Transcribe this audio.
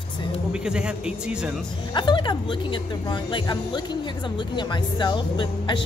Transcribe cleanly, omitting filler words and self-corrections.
Well, because they have 8 seasons. I feel like I'm looking at the wrong, like I'm looking here because I'm looking at myself, but I should.